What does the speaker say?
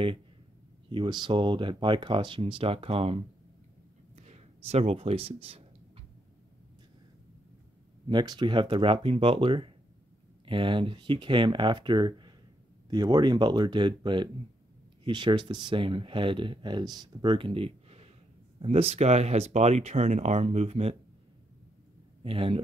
He was sold at buycostumes.com, several places. Next we have the Rapping Butler, and he came after the Edwardian Butler did, but he shares the same head as the Burgundy. And this guy has body turn and arm movement, and